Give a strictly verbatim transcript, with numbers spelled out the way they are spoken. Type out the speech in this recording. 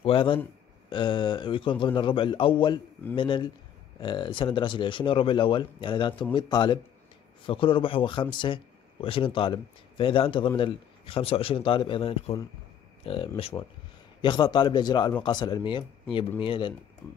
وأيضا آه، ويكون ضمن الربع الأول من السنة الدراسية. شنو الربع الأول؟ يعني إذا أنتم مية طالب فكل ربع هو خمسة وعشرين طالب، فإذا انت ضمن ال خمسة وعشرين طالب أيضا تكون آه، مشمول. يخضع الطالب لاجراء المقاصة العلمية مية بالمية لأن.